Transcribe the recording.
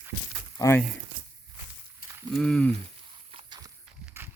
Ay.